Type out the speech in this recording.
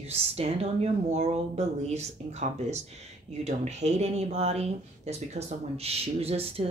You stand on your moral beliefs and compass. You don't hate anybody just because someone chooses to.